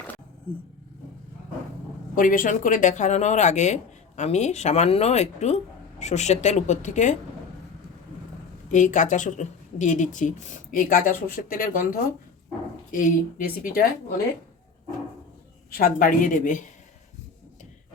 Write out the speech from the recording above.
পরিবেশন করে দেখানোর আগে আমি সামান্য একটু সর্ষের তেল উপর থেকে এই কাঁচা দিয়ে দিচ্ছি। এই কাঁচা সর্ষের তেলের গন্ধ এই রেসিপিটা অনেক স্বাদ বাড়িয়ে দেবে।